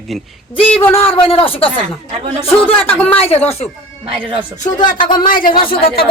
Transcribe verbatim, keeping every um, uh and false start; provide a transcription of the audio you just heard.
জীবন আর বোনের অসুখ আছে না, শুধু এত মায়ের অসুখ, মায়ের অসুখ, শুধু এত মায়ের অসুখ।